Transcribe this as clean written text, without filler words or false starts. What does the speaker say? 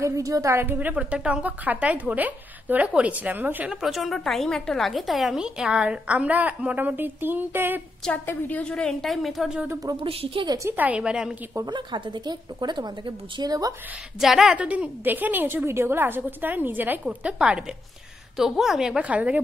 Video, তার আগে video প্রত্যেকটা অঙ্ক খাতায় ধরে ধরে করেছিলাম এবং সেখানে প্রচন্ড টাইম একটা লাগে। তাই আমি আর আমরা মোটামুটি 3টে 4টে ভিডিও জুড়ে এনটাইম মেথড যেহেতু পুরোপুরি শিখে গেছি, তাই এবারে আমি কি করবো না, খাতা থেকে একটু করে তোমাদেরকে বুঝিয়ে দেবো। যারা এতদিন দেখে নিয়েছো ভিডিওগুলো, আশা করছি তারা নিজেরাই করতে পারবে। তবুও আমি একবার খাতা থেকে।